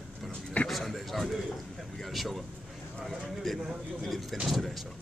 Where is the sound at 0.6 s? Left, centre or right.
Centre.